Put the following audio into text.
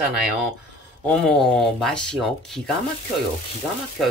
잖아요. 어머, 맛이요. 기가 막혀요. 기가 막혀요.